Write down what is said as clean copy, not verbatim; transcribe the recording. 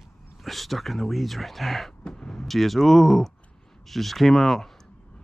Stuck in the weeds right there. She is. Ooh, she just came out.